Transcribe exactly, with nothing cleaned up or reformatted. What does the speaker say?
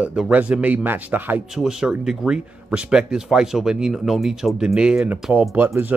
The resume matched the hype to a certain degree. Respect his fights over Nino, Nonito Donaire and the Paul Butlers.